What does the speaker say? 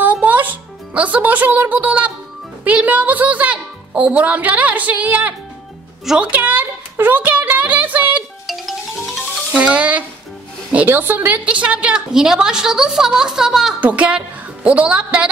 Boş. Nasıl boş olur bu dolap? Bilmiyor musun sen? Obur amcan her şeyi yer. Joker! Joker neredesin? Ne diyorsun büyük diş amca? Yine başladın sabah sabah. Joker, bu dolap neden?